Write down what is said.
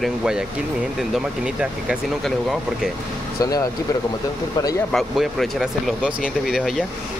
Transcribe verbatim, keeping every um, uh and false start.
En Guayaquil, mi gente, en dos maquinitas que casi nunca les jugamos porque son lejos aquí, pero como tengo que ir para allá, voy a aprovechar a hacer los dos siguientes videos allá.